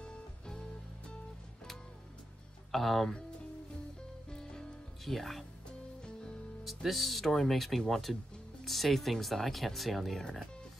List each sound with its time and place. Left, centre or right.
2.7 s speech: centre
4.3 s music: centre
5.0 s speech: centre
6.6 s speech: centre